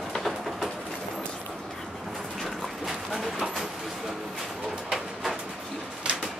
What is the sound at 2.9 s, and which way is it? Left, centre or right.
Dog, centre.